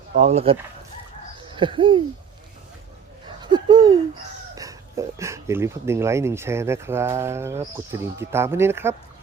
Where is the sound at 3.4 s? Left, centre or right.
Centre.